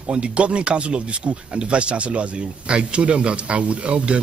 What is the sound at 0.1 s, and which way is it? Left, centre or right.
Speech, right.